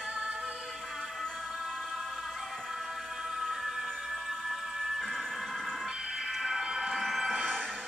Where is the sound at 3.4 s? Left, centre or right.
Centre.